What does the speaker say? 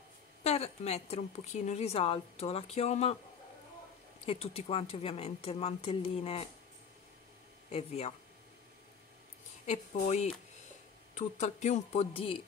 Per mettere un pochino in risalto la chioma e tutti quanti ovviamente mantelline e via. E poi tutt'al più un po' di